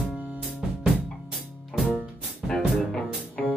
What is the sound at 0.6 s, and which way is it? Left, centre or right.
Music, centre.